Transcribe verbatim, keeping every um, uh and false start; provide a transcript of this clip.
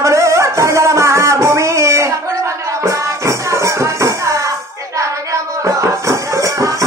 తనగల మహాభూమి.